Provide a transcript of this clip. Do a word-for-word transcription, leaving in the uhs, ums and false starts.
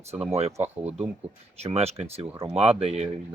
Це на мою фахову думку, чи мешканців громади.